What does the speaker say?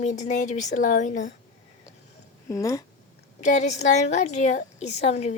Miydi neydi bir silah oyunu. Ne? Bir tane silah vardı ya İslam gibi.